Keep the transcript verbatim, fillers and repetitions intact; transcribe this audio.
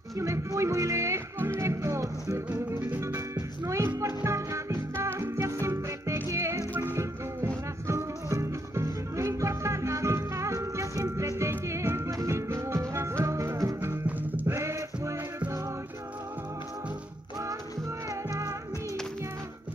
Yo me fui muy lejos, lejos de vos. No importa la distancia, siempre te llevo en mi corazón. No importa la distancia, siempre te llevo en mi corazón. Recuerdo yo cuando era niña.